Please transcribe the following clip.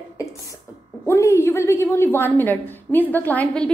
It's only you will be given only 1 minute, means the client will be